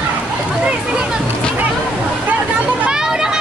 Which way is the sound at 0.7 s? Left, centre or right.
Right.